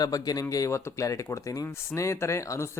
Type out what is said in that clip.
ಬಗ್ಗೆ ನಿಮಗೆ ಇವತ್ತು ಕ್ಲಾರಿಟಿ ಕೊಡ್ತೀನಿ ಸ್ನೇಹಿತರೆ. ಅನುಶ್ರೀ.